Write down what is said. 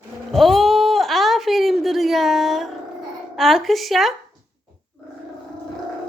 Oo, aferin Duru'ya. Alkış yap.